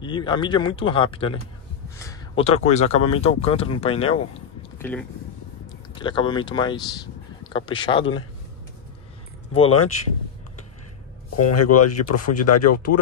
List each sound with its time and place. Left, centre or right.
0.0 s speech: centre
2.0 s a sound: centre
3.2 s speech: centre
4.7 s speech: centre
9.6 s speech: left
11.3 s speech: left